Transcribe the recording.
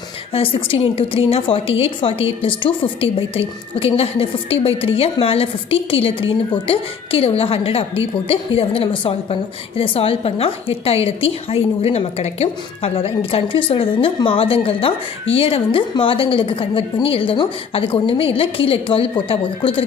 16 into 3னா 48, 48 plus 2 50 by 3. ஓகேங்களா? இந்த 50 by 3யை மேலே 50, கீழே 3ன்னு போட்டு, கீழே உள்ள 100 அப்படியே போட்டு இதை வந்து நம்ம சால்வ் பண்ணணும். இதை சால்வ் பண்ணால் 8500 நமக்கு கிடைக்கும். அவ்வளோதான். இங்கே கன்ஃபியூஸ் சொல்கிறது வந்து மாதங்கள் தான். இயரை வந்து மாதங்களுக்கு கன்வெர்ட் பண்ணி எழுதணும். அதுக்கு ஒன்றுமே இல்லை, கீழே 12 போட்டால் போதும். கொடுத்துருக்க.